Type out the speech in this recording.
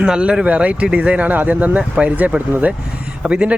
നല്ലൊരു വെറൈറ്റി ഡിസൈനാണ് ആദ്യം തന്നെ പരിചയപ്പെടുത്തുന്നത്. അപ്പോൾ ഇതിന്റെ